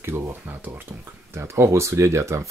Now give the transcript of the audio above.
kW-nál tartunk. Tehát ahhoz, hogy egyáltalán